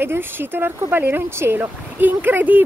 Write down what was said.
Ed è uscito l'arcobaleno in cielo. Incredibile!